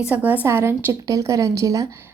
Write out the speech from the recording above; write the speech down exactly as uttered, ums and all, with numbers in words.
सगळं सारण चिकटेल करंजीला.